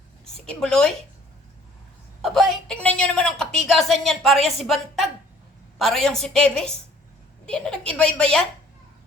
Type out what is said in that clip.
Si Quiboloy? Abay, tingnan nyo naman ang katigasan niyan. Para yan si Bantag. Para yan si Teves. Hindi na nag-iba-iba yan.